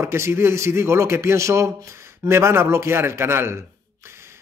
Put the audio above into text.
Porque si digo lo que pienso, me van a bloquear el canal.